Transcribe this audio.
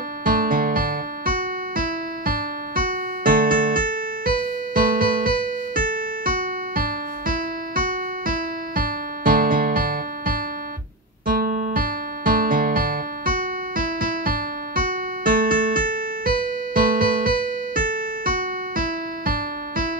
(no speech)